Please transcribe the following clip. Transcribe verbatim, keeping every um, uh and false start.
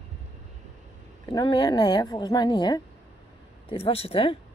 Heb je nog meer? Nee, hè? Volgens mij niet, hè? Dit was het, hè?